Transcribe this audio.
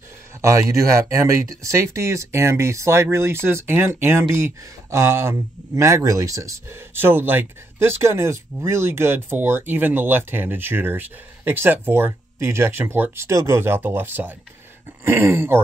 You do have ambi safeties, ambi slide releases, and ambi mag releases. So, like, this gun is really good for even the left-handed shooters, except for the ejection port still goes out the left side. Or